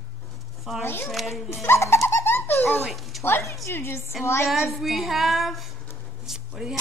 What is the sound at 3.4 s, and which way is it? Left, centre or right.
Speech, left.